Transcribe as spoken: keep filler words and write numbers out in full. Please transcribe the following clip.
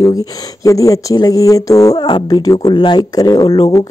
होगी। यदि अच्छी लगी है तो आप वीडियो को लाइक करें और लोगों।